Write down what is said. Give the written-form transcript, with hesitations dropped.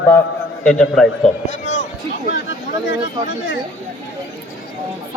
বা এন্টারপ্রাইজ দল। শট নিচ্ছে।